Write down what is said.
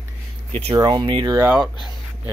Get your ohmmeter out.